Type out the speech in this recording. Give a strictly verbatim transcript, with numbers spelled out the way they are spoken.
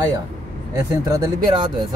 Aí, ó. Essa entrada é liberada. Essa.